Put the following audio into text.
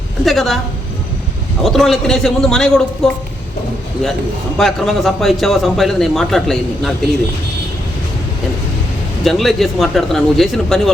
అంతే కదా. అవతల వాళ్ళని తినేసే ముందు మనే కూడా ఒప్పుకో. అక్రమంగా సంపాదించావా సంపాదించలేదు నేను మాట్లాడలే, ఇన్ని నాకు తెలియదు, నేను జనరలైజ్ చేసి మాట్లాడుతున్నాను. నువ్వు చేసిన పని.